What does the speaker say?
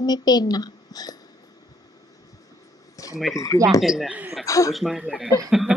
ไม่เป็นอ่ะ ทำไมถึงพูดไม่เป็นอ่ะอยากโค้ชมากเลยอะ